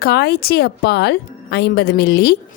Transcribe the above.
காய்ச்சிய பால் 50 milli.